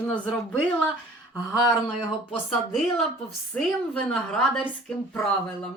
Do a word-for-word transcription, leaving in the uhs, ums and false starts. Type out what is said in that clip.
Зробила, гарно його посадила по всім виноградарським правилам.